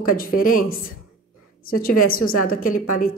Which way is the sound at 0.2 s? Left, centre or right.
Left.